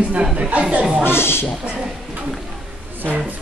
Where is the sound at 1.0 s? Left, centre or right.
Left.